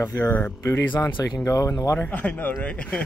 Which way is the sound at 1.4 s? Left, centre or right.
Left.